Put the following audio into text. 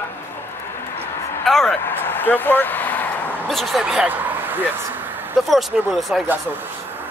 All right, go for it. Mr. Sammy Hagar. Yes. The first member of the Sign Guy Soldiers.